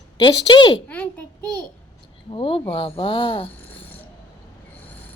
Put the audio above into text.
Tasty? হ্যাঁ, tasty. ও বাবা।